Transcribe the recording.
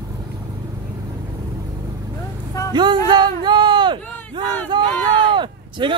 윤석열! 윤석열! 제가.